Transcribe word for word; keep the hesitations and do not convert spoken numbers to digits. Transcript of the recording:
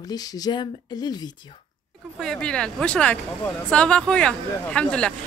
ليش j'aime للفيديو. خويا بلال، واش راك؟ ça va خويا؟ الحمد لله.